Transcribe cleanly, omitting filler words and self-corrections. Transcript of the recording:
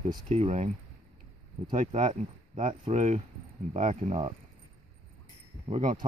This key ring. We take that and that through and back and up. We're going to